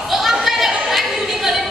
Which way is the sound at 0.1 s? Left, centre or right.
Centre.